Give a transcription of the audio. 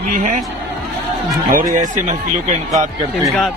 हैं और ये ऐसे महफिलों का इनकाद करते हैं।